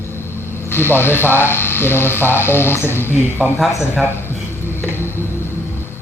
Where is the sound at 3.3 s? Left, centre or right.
Left.